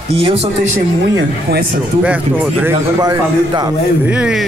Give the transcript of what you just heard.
E eu sou testemunha com essa turma. Gilberto Rodrigues, pai de Davi.